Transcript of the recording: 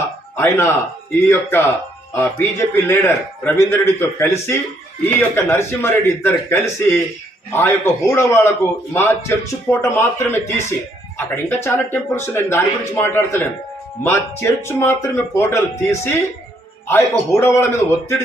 ఆయన ఈ యొక్క బీజేపీ లీడర్ రవీందర్ రెడ్డితో కలిసి ఈ యొక్క నరసింహారెడ్డి ఇద్దరు కలిసి ఆ యొక్క హూడ వాళ్లకు మా చర్చ్ ఫోటో మాత్రమే తీసి, అక్కడ ఇంకా చాలా టెంపుల్స్, నేను దాని గురించి మాట్లాడతలేను, మా చర్చ్ మాత్రమే ఫోటోలు తీసి ఆ యొక్క హూడ వాళ్ళ మీద ఒత్తిడి.